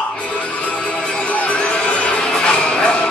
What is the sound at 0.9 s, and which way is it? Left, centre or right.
Music, left.